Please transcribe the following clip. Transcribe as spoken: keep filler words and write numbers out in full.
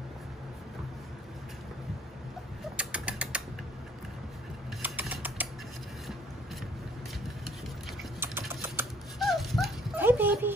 Hey, baby.